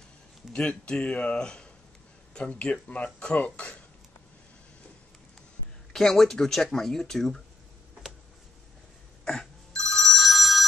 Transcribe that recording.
Come get my coke. Can't wait to go check my YouTube.